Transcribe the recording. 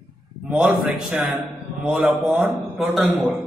Mole fraction, mole upon total mole.